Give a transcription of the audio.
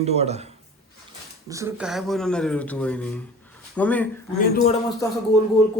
मेंदूवडा. दुसरं काय बनवणार आहे ऋतुवाहिनी? मम्मी, मेंदूवडा मस्त असं गोल गोल.